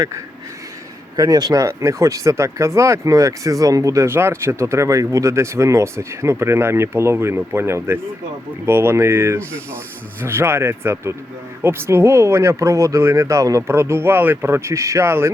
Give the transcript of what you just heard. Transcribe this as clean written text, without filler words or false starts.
Звісно, не хочеться так казати, але як сезон буде жарче, то треба їх буде десь виносити. Ну, принаймні половину, поняв, десь. Ну, да, бо вони дуже жарко. Зжаряться тут. Да. Обслуговування проводили недавно, продували, прочищали.